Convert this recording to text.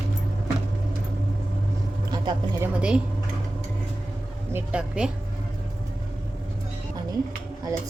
आता आपण ह्याच्यामध्ये मीठ टाकूया आणि हळद.